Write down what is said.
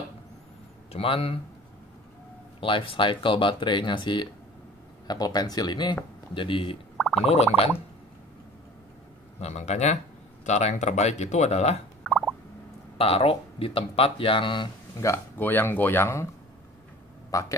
Cuman life cycle baterainya si Apple Pencil ini jadi menurun kan. Nah, makanya cara yang terbaik itu adalah taruh di tempat yang nggak goyang-goyang pakai.